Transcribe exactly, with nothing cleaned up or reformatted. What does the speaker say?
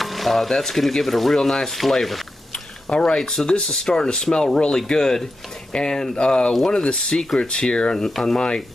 Uh, that's gonna give it a real nice flavor. All right, so this is starting to smell really good. And uh, one of the secrets here on, on my